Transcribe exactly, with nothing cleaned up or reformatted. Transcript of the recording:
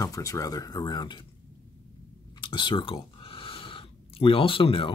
Circumference rather, around a circle. We also know